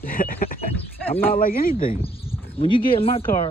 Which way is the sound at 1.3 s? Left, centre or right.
Left.